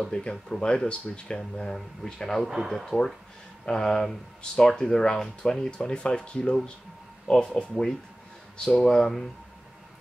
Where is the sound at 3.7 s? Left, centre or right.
Centre.